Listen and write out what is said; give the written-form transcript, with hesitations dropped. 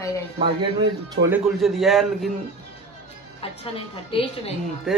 Market में छोले कुलचे दिया है लेकिन अच्छा नहीं था, टेस्ट नहीं था।